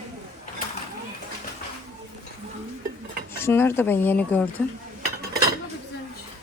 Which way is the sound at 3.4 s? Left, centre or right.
Centre.